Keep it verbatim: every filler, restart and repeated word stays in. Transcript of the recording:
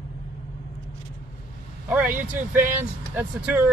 All right, YouTube fans, that's the tour.